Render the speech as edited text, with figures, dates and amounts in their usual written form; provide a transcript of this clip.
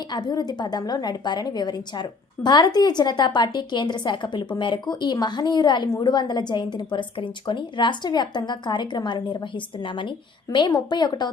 అభివృద్ధి పదంలో నడిపారని వివరించారు. భారతీయ జనతా పార్టీ కేంద్ర శాఖ పిలుపు మేరకు ఈ మహనీయురాలి 300 జయంతిని పురస్కరించుకొని రాష్ట్ర వ్యాప్తంగా కార్యక్రమాలు నిర్వహిస్తున్నామని, మే 31వ.